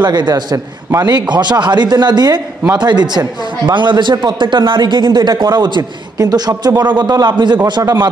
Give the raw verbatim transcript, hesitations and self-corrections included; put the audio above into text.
লাগাইতে আসছেন, মানে ঘষা হাড়িতে না দিয়ে মাথায় দিচ্ছেন। বাংলাদেশের প্রত্যেকটা নারীকে কিন্তু এটা করা উচিত। কিন্তু সবচেয়ে বড় কথা হলো আপনি যে ঘষাটা।